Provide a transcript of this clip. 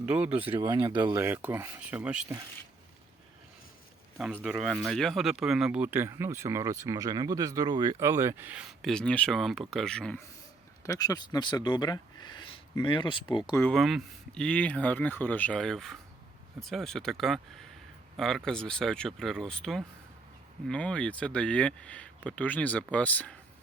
До дозрівання далеко. Все, бачите? Там здоровенна ягода повинна бути. Ну, в цьому році, може, не буде здоровий, але пізніше вам покажу. Так що на все добре. Миру, спокою вам і гарних урожаїв. А це ось така арка звисаючого приросту. Ну і це дає потужний запас.